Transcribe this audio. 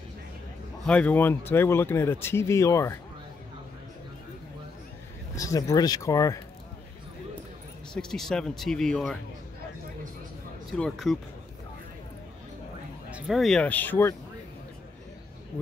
Hi everyone, today we're looking at a TVR. This is a British car, 67 TVR, two-door coupe. It's a very short